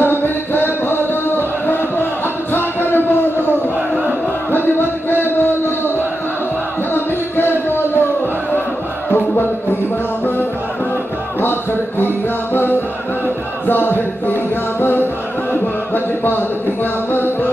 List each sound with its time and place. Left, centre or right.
0.0 s music: left
5.2 s a sound: left
6.9 s music: left
9.1 s music: left
13.7 s music: left